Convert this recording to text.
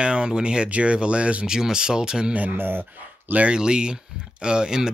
When he had Jerry Velez and Juma Sultan and Larry Lee in the